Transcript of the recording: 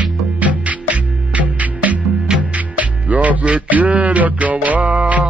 Ya se quiere acabar.